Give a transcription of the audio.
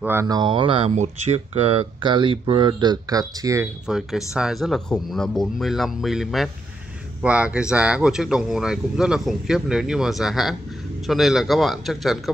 Và nó là một chiếc Calibre de Cartier với cái size rất là khủng là 45 mm. Và cái giá của chiếc đồng hồ này cũng rất là khủng khiếp nếu như mà giá hãng. Cho nên là các bạn chắc chắn các